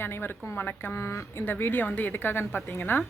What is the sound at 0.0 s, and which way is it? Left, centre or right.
Speech, left.